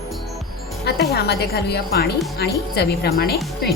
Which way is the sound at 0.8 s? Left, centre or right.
Left.